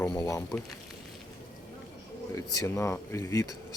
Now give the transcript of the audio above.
Аромалампи. Ціна від